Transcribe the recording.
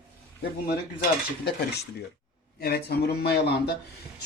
Ve bunları güzel bir şekilde karıştırıyorum. Evet, hamurum mayalandı.